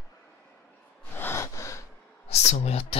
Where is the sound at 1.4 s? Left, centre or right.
Left.